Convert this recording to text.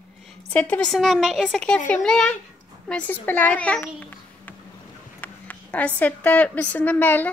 Sæt dig ved siden af Amalie, så kan jeg filme jer, mens I spiller iPad. Bare sæt dig ved siden af Malle.